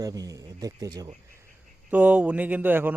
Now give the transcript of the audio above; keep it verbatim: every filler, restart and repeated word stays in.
আমি দেখতে যাব। তো উনি কিন্তু এখন।